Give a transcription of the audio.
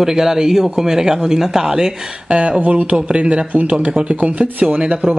Regalare io come regalo di Natale, ho voluto prendere appunto anche qualche confezione da provare.